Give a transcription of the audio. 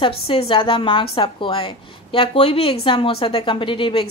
सबसे ज़्यादा मार्क्स आपको आए, या कोई भी एग्ज़ाम हो सकता है, कॉम्पिटिटिव।